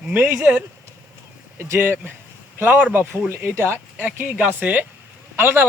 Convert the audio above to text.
মেইজের যে ফ্লাওয়ার বা ফুল, এটা একই গাছে আলাদা।